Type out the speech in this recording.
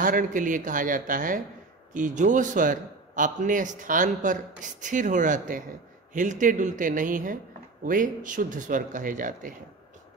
उदाहरण के लिए कहा जाता है कि जो स्वर अपने स्थान पर स्थिर हो रहते हैं, हिलते डुलते नहीं हैं, वे शुद्ध स्वर कहे जाते हैं।